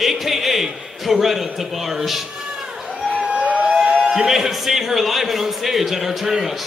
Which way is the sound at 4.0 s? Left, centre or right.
Centre.